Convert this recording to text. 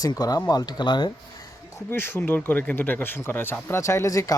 করা মাল্টি কালারের খুবই সুন্দর করে কিন্তু ডেকোরেশন করা হয়েছে। আপনারা চাইলে যে।